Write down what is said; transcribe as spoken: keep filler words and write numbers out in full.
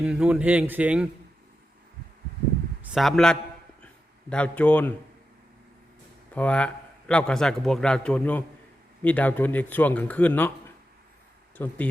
นหุ้นเฮงเสียง สามรัฐ ดาวโจนส์ เพราะว่าเล่ากาซากับบวกดาวโจนส์อยู่ มีดาวโจนส์อีกช่วงกลางคืนเนาะ ช่วงตี